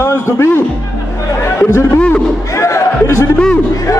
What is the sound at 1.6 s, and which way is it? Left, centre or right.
A man's voice, left.